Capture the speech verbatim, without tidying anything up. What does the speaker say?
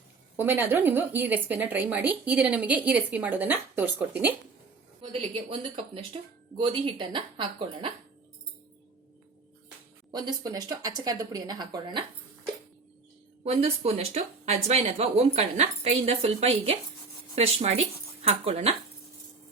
ಒಮ್ಮೆನಾದ್ರೂ ನೀವು ಈ ರೆಸಿಪಿಯನ್ನ ಟ್ರೈ ಮಾಡಿ. ಈ ದಿನ ನಿಮಗೆ ಈ ರೆಸಿಪಿ ಮಾಡೋದನ್ನ ತೋರಿಸ್ಕೊಡ್ತೀನಿ. ಮೊದಲಿಗೆ ಒಂದು ಕಪ್ನಷ್ಟು ಗೋಧಿ ಹಿಟ್ಟನ್ನ ಹಾಕೊಳ್ಳೋಣ. ಒಂದು ಸ್ಪೂನ್ ಅಷ್ಟು ಅಚ್ಚಕಾರದ ಪುಡಿಯನ್ನ ಹಾಕೊಳ್ಳೋಣ. ಒಂದು ಸ್ಪೂನ್ ಅಷ್ಟು ಅಜ್ವೈನ್ ಅಥವಾ ಓಂ ಕಾಳನ್ನ ಕೈಯಿಂದ ಸ್ವಲ್ಪ ಹೀಗೆ ಕ್ರಷ್ ಮಾಡಿ ಹಾಕೊಳ್ಳೋಣ.